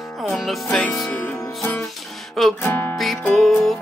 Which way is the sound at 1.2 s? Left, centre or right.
Left.